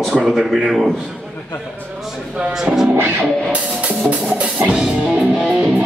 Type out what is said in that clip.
Cuando terminemos.